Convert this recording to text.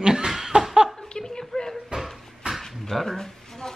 I'm keeping it forever. Better.